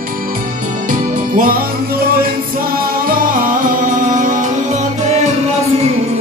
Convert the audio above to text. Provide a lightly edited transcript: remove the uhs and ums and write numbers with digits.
Quando pensava alla terra sua.